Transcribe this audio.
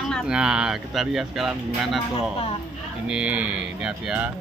Nah, kita lihat sekarang gimana tuh. Ini lihat ya.